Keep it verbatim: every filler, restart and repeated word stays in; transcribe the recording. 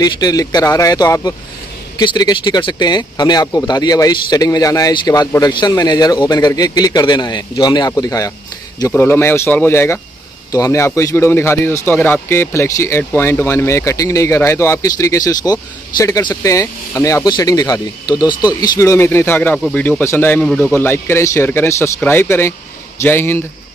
List लिख कर आ रहा है तो आप किस तरीके से ठीक कर सकते हैं, हमने आपको बता दिया भाई। सेटिंग में जाना है, इसके बाद production manager open करके क्लिक कर देना है, जो हमने आपको दिखाया, जो प्रॉब्लम है वो सॉल्व हो जाएगा। तो हमने आपको इस वीडियो में दिखा दी दोस्तों, अगर आपके flexi eight point one में कटिंग नहीं कर रहा है तो आप किस तरीके से उसको सेट कर सकते हैं, हमने आपको सेटिंग दिखा दी। तो दोस्तों इस वीडियो में इतने था। अगर आपको वीडियो पसंद आए, वीडियो को लाइक करें, शेयर करें, सब्सक्राइब करें। जय हिंद।